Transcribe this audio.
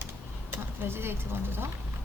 아, reg date 먼저죠.